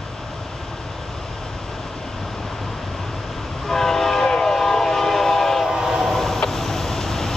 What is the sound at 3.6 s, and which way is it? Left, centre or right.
Train, centre.